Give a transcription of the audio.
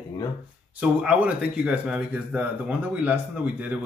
You know? So I want to thank you guys, man, because the one that we last time that we did it.